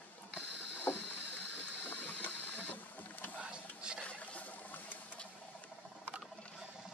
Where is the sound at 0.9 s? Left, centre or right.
Left.